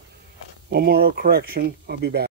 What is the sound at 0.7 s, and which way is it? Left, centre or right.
Speech, right.